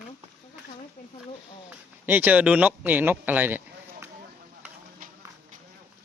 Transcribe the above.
เขาก็ทำให้เป็นทะลุออก นี่เจอดูนกนี่นกอะไรเนี่ย